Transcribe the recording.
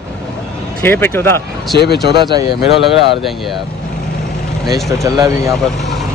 6 पे 14। 6 पे 14 चाहिए, मेरे को लग रहा है हार जाएंगे यार। मैच तो चल रहा है अभी यहाँ पर।